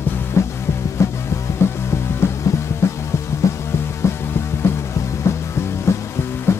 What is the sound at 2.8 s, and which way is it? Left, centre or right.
Music, left.